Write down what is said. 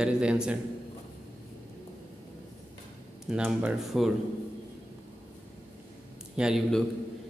That is the answer. Number 4. Here you look.